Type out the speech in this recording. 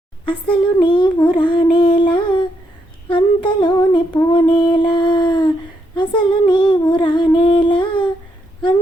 అసలు నీవు రానేలా, అంతలోనే పోనేలా, అసలు నీవు రానేలా.